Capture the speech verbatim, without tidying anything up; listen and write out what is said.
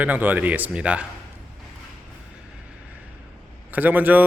설명 도와드리겠습니다. 가장 먼저.